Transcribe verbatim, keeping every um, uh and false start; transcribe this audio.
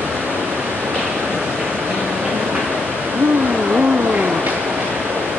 (no speech)